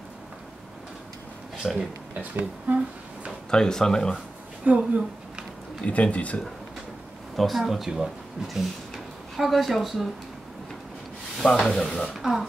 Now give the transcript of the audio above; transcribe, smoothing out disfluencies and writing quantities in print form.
Explain, explain. 他有酸奶吗？有有。一天几次？多久啊？一天？ 8个小时。 8个小时啊？啊。